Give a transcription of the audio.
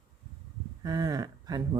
5 พันหัว